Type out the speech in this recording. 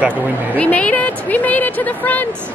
Becca, we made it. We made it. We made it to the front.